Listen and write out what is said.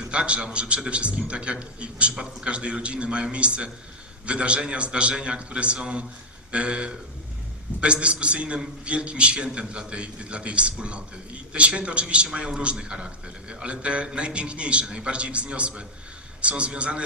Także, a może przede wszystkim, tak jak i w przypadku każdej rodziny, mają miejsce wydarzenia, zdarzenia, które są bezdyskusyjnym wielkim świętem dla tej wspólnoty. I te święta oczywiście mają różny charakter, ale te najpiękniejsze, najbardziej wzniosłe są związane